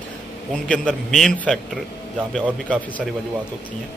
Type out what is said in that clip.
उनके अंदर main factor, जहाँ पे और भी काफ़ी सारी वजूहात होती हैं।